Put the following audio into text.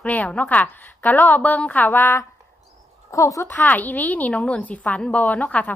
แล้วเนาะค่ะก็รอเบิ่งค่ะว่า โค้งสุดท้ายอีหลีนี่น้องนุ่นสิฝันบ่เนาะค่ะถ้า